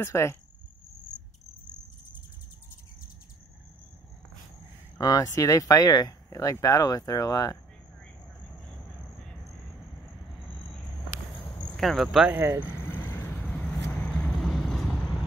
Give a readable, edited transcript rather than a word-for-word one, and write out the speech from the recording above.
This way. Oh, see, they fight her. They like battle with her a lot. Kind of a butthead.